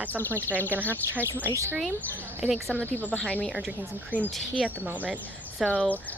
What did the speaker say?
At some point today, I'm gonna have to try some ice cream. I think some of the people behind me are drinking some cream tea at the moment. So